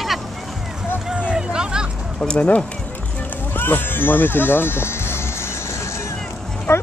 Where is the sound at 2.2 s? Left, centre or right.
Centre.